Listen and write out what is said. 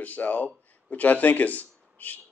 Yourself, which I think is